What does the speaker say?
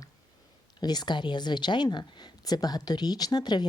Віскарія звичайна – це багаторічна трав'яна.